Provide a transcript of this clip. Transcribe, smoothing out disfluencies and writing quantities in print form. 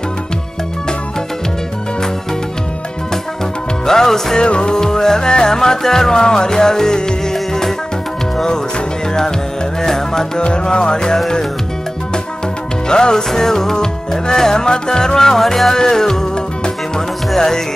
Tọ ose o, ẹmwẹ ma te rhuan wan rria vbe. Tọ ose ne erha mwẹ, ẹmwẹ ma te rhuan wan rria vbe o. Tọ ose o, ẹmwẹ ma te rhuan wan rria vbe o. Emọ ne u sẹ a ghe.